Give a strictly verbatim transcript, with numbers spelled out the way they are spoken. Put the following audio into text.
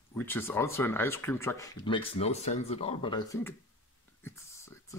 Which is also an ice cream truck. It makes no sense at all, but I think it's, it's a